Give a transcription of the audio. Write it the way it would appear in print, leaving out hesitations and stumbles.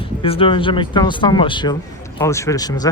Biz de önce McDonald's'tan başlayalım alışverişimize.